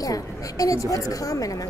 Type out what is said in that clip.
Yeah, and it's what's common among